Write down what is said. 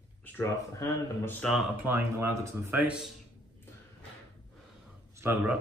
Just dry off the hand and we'll start applying the lather to the face. Slather up.